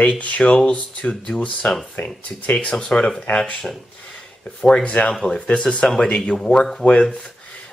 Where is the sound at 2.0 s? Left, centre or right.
Left.